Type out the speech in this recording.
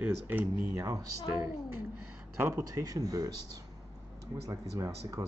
Is a Meowstic. Oh. Teleportation Burst. I always like these Meowstic cards.